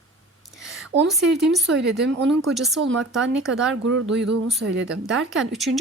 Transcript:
Onu sevdiğimi söyledim, onun kocası olmaktan ne kadar gurur duyduğumu söyledim. Derken üçüncü